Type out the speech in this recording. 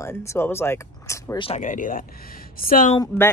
So I was like, we're just not gonna do that. So back.